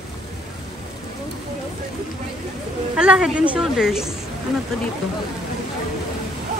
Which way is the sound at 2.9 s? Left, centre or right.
Centre.